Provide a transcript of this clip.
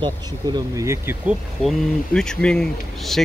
Түшүү көлөмү 2 куб, 13 000.